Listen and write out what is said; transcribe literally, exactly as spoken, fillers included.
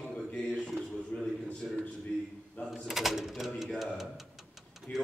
About gay issues was really considered to be not necessarily de rigueur. He